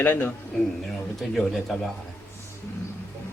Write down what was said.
Jalan tu. 57 dia tabak.